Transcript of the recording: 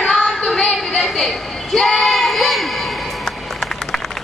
प्रणाम तुम्हें हृदय से। जय हिंद।